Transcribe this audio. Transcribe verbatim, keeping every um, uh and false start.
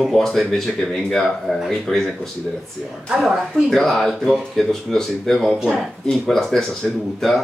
Proposta invece che venga eh, ripresa in considerazione. Allora, quindi... Tra l'altro, chiedo scusa se interrompo, Certo. In quella stessa seduta.